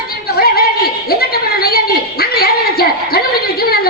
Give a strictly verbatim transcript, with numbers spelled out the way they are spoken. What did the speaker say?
ஒரே வேலைக்கு எங்கிட்ட போன நையாண்டி நாங்க யாரும் நினைச்ச கண்டுபிடிக்கிற ஜீவனாங்க.